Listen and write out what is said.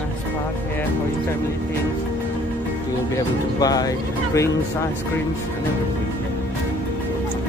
Nice park here for your family things. You will be able to buy drinks, ice creams and everything here.